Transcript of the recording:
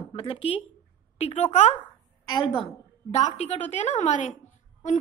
मतलब कि टिकटों का एल्बम, डाक टिकट होते हैं ना हमारे, उन।